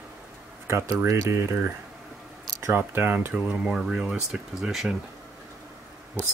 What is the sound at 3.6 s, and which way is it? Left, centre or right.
Speech, centre.